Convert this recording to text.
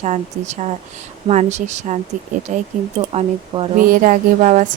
শান্তি, মানসিক শান্তি, এটাই কিন্তু অনেক বড়। বিয়ের আগে বাবা।